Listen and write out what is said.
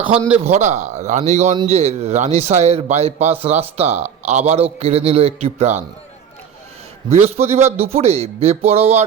খন্দে ভরা রানীগঞ্জের রানীসায়ের বাইপাস রাস্তা আবারও কেড়ে নিল একটি প্রাণ। বৃহস্পতিবার দুপুরে বেপরোয়া